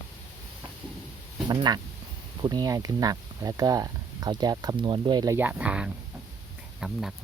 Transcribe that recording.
มันหนัก พูดง่ายๆคือหนัก แล้วก็เขาจะคำนวณด้วยระยะทาง น้ำหนัก